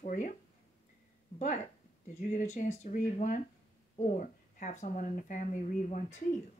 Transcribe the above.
For you. But did you get a chance to read one or have someone in the family read one to you?